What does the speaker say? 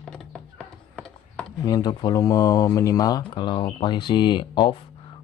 Ini untuk volume minimal kalau posisi off.